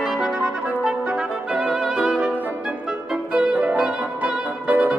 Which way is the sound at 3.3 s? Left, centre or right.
Centre.